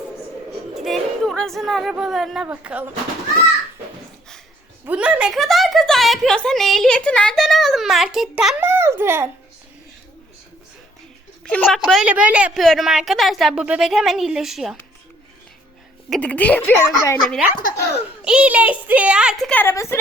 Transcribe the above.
Gidelim de Uraz'ın arabalarına bakalım. Buna ne kadar kaza yapıyorsan ehliyeti nereden aldın? Marketten mi aldın? Şimdi bak böyle böyle yapıyorum arkadaşlar. Bu bebek hemen iyileşiyor. Gıdı gıdı yapıyorum böyle biraz. İyileşti. Artık araba.